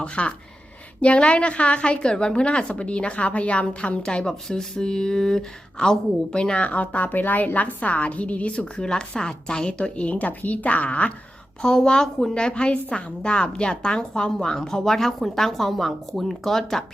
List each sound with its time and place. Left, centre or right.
0.0 s speech: left
11.6 s a woman's voice: centre